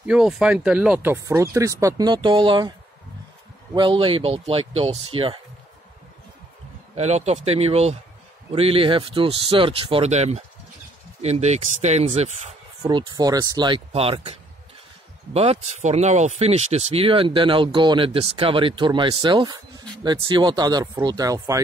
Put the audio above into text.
You will find a lot of fruit trees, but not all are well labeled like those here. A lot of them you will really have to search for them in the extensive fruit forest-like park. But for now I'll finish this video and then I'll go on a discovery tour myself. Let's see what other fruit I'll find.